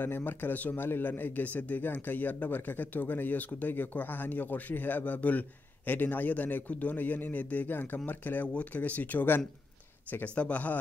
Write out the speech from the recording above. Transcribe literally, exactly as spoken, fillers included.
Ee mar kale Somaliland ay geysa deegaanka ayaa dhabarka ka tooganaya iskudayga kooxahan iyo qorshihii abaabul ee dhinacyadan ay ku doonayeen inay deegaanka mar kale awood kaga sii joogaan. Si kastaba ha.